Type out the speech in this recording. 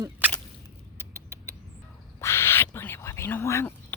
ปาด เบิ่งแหน่พ่อพี่น้อง